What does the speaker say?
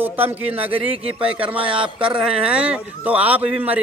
पुरुषोत्तम की नगरी की परिक्रमा आप कर रहे हैं तो आप भी।